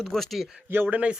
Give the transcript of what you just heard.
गोष्टी एवढे नाही.